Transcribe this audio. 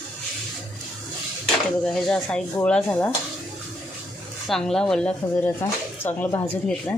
हे बघा, ह्याचा असा एक गोळा झाला चांगला, वल्ला खजुराचा चांगला भाजून घेतला.